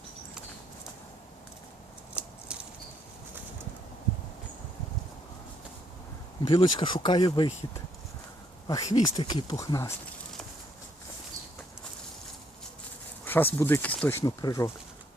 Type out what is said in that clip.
Білочка шукає вихід. А хвіст який пухнастий. Щас буде якийсь точно прыжок.